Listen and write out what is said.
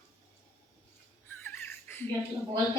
घेतलं बोल.